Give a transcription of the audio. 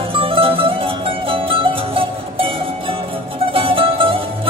(no speech)